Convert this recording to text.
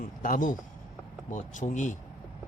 나무, 뭐 종이,